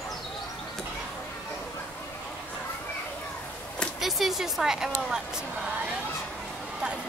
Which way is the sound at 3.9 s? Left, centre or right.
Centre.